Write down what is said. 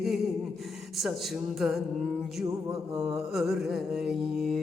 Saçımdan yuva öreyim.